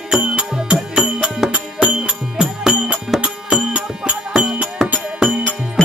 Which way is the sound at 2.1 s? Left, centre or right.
Right.